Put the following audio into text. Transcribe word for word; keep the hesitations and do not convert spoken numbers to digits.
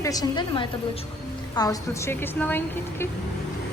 Більше ніде немає табличок. А ось тут ще якийсь новенький такий.